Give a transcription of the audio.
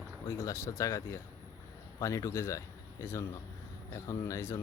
ওই গ্লাসটার জায়গা দিয়ে পানি ঢুকে যায়, এই জন্য এখন এই জন্য।